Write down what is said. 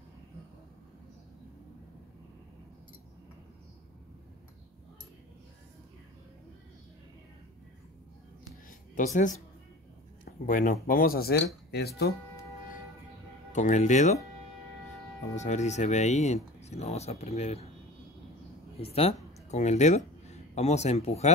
Entonces, bueno, vamos a hacer esto con el dedo. Vamos a ver si se ve ahí. Si no, vamos a prender. Ahí está, con el dedo. Vamos a empujar.